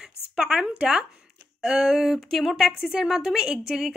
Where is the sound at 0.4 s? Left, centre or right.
Centre.